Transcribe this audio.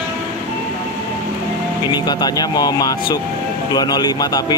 Ini katanya mau masuk 205 tapi